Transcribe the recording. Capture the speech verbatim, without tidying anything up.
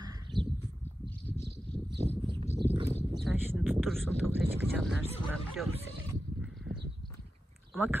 Sen şimdi tutturursun tabure çıkacağım dersin, ben biliyorum seni. Ama